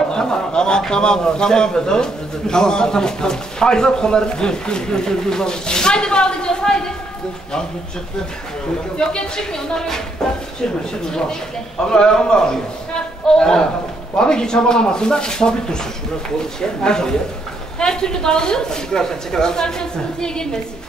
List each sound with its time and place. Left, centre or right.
0.1 s a man's voice: left
9.5 s speech: centre
11.9 s a man's voice: left
16.8 s a man's voice: left